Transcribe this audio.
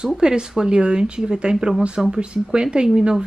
Açúcar esfoliante, que vai estar em promoção por R$ 51,90.